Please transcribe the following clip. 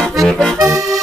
(no speech)